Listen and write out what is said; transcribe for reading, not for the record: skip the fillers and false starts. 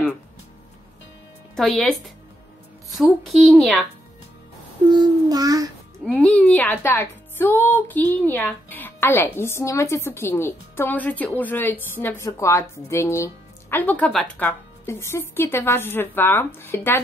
To jest cukinia. Ninia. Ninia, tak, cukinia. Ale jeśli nie macie cukinii, to możecie użyć na przykład dyni albo kabaczka. Wszystkie te warzywa.